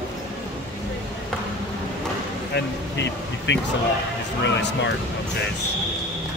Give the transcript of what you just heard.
And he thinks a lot. He's really smart, Chase.